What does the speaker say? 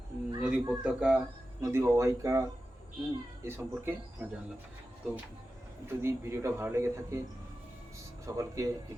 নদী উপত্যকা, নদী অববাহিকা, এ সম্পর্কে আমরা জানলাম। তো যদি ভিডিওটা ভালো লেগে থাকে সকলকে।